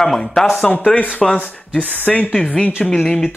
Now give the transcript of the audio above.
Mãe, tá? São três fãs de 120 mm